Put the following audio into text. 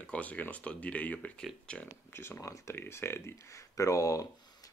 Cose che non sto a dire io perché, cioè, ci sono altre sedi, però.